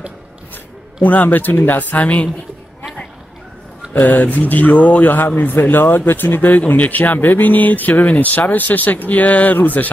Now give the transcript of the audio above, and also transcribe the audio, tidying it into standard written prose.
اونم بتونید از همین ویدیو یا همین vlog بتونید برید اون یکی هم ببینید که ببینید شبش چه شکلیه، روزش.